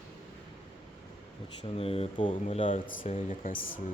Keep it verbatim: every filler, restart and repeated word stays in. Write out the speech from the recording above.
Якщо не помиляюсь, це якась.